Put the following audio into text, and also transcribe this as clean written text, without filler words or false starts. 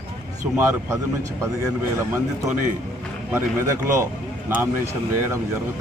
సుమారు 10 నుంచి 15 వేల మందితోని మరి మెదక్లో నామినేషన్ వేయడం జరుగుతుంది.